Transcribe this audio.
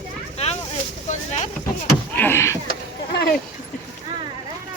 ஆமா, கொஞ்ச நேரம் இருக்குங்க.